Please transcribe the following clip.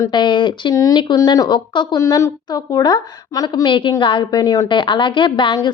ఉంటాయి. చిన్ని కుందన్, ఒక్క కుందన్తో కూడా మనకు మేకింగ్ ఆగిపోయినవి ఉంటాయి. అలాగే బ్యాంగిల్స్.